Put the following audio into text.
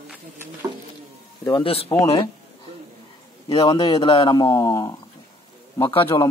இது வந்து ஸ்பூனு. இதை வந்து இதில் நம்ம மக்காச்சோளம்.